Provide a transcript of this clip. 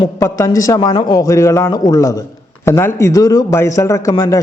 35% ഓഹരികളാണ് ഉള്ളത്. എന്നാൽ ഇതൊരു ബൈസൽ റെക്കമെൻഡേഷൻ.